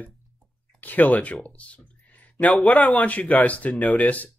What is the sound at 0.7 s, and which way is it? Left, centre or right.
Speech, left.